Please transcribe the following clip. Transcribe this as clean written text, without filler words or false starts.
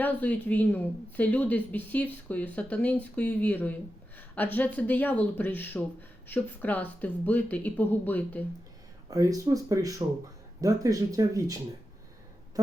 Розв'язують війну, це люди з бісівською, сатанинською вірою. Адже це диявол прийшов, щоб вкрасти, вбити і погубити. А Ісус прийшов дати життя вічне.